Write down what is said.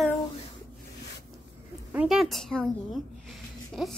I gotta tell you, this.